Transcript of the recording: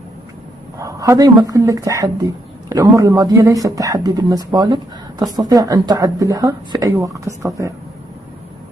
هذا يمثل لك تحدي. الأمور المادية ليست تحدي بالنسبة لك، تستطيع أن تعدلها في أي وقت تستطيع.